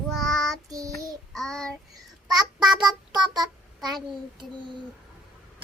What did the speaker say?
R. Pa pa pa pa pa.